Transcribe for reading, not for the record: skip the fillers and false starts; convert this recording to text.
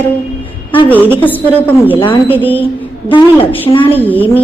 ఆ వేదిక స్వరూపం ఎలాంటిది? దాని లక్షణాలు ఏమి?